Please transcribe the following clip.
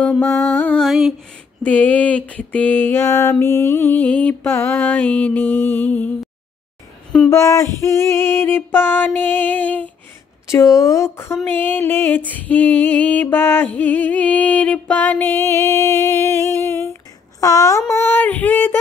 তোমায় দেখতে আমি পাইনি। বাহির পানে চোখ মেলেছি, বাহির পানে আমার হৃদয়।